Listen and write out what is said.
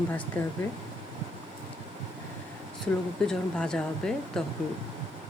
ভাজতে হবে। স্লো কুকে যখন ভাজা হবে তখন।